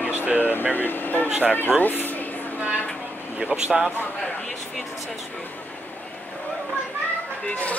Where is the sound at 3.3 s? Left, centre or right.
Right.